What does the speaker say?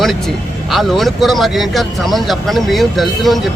Loan ఇచ్చి ఆ లోన్కి కూడా మాకు ఏం కాదు సంబంధం చెప్పకండి, మేము దళితులు అని చెప్పి.